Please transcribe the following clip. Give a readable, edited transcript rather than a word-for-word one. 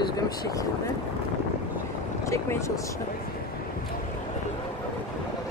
Düzgün bir şekilde çekmeye çalışacağım.